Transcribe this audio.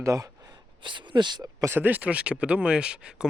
Да. Всунеш, посидиш трошки, подумаєш, кому.